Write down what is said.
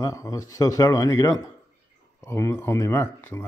Og så ser du han er grønn. Animert sånn.